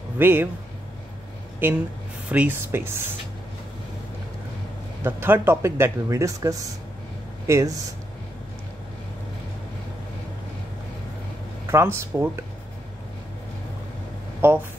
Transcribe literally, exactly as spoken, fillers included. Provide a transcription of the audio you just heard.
Wave in free space. The third topic that we will discuss is transport of